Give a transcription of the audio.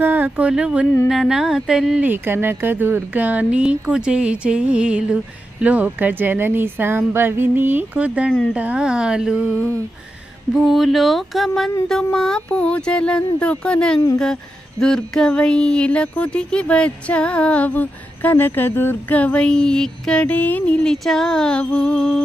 కొలువున్న నా తల్లి కనకదుర్గా నీకు జై జైలు, లోక జనని శాంభవి నీకు దండాలు. భూలోకమందు మా పూజలందుకొనంగా దుర్గవయ్యిలకు దిగి వచ్చావు, కనకదుర్గవై ఇక్కడే నిలిచావు.